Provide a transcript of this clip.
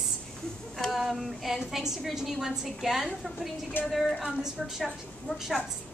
And thanks to Virginie once again for putting together this workshop.